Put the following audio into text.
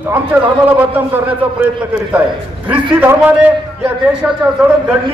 आमच्या धर्माला बदनाम करण्याचा प्रयत्न करीत आहे. ख्रिस्ती धर्माने या देशाच्या जडणघडणी.